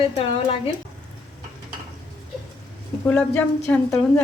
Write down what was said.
तळावं लागेल. गुलाबजाम छान तळून.